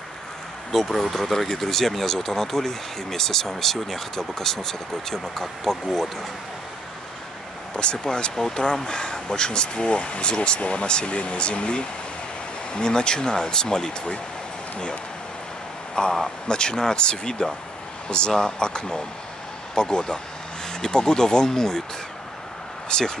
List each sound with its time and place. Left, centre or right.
0.7 s speech: centre
7.7 s speech: left
15.9 s speech: left
22.8 s speech: left